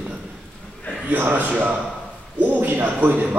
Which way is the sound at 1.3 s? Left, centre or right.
Right.